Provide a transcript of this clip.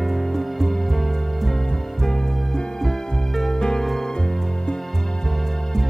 (no speech)